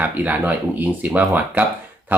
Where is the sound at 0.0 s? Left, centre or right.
Right.